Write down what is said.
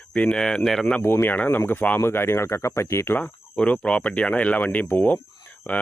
പിന്നെ നിരന്ന ഭൂമിയാണ്. നമുക്ക് ഫാം കാര്യങ്ങൾക്കൊക്കെ പറ്റിയിട്ടുള്ള ഒരു പ്രോപ്പർട്ടിയാണ്. എല്ലാ വണ്ടിയും പോവും.